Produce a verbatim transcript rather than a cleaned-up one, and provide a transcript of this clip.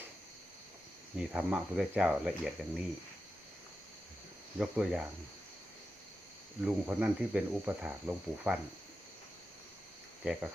นี่ธรรมะพุทธเจ้าละเอียดอย่างนี้ ยกตัวอย่าง ลุงคนนั้นที่เป็นอุปถากหลวงปู่ฟั่น แกก็